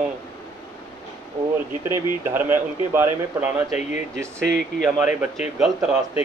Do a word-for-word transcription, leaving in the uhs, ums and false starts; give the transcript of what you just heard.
और जितने भी धर्म हैं, उनके बारे में पढ़ाना चाहिए, जिससे कि हमारे बच्चे गलत रास्ते।